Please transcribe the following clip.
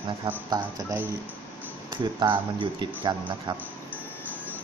นะครับ ตาจะได้ คือตามันอยู่ติดกันนะครับ